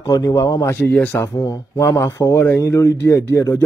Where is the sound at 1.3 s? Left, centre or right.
Left.